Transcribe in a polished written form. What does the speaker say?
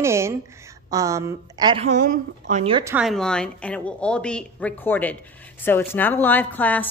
In at home on your timeline, and it will all be recorded. So it's not a live class.